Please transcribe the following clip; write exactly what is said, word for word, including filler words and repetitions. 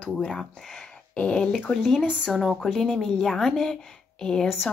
E le colline sono colline emiliane e sono